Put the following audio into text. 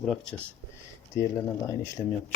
Bırakacağız. Diğerlerine de aynı işlemi yapacağız.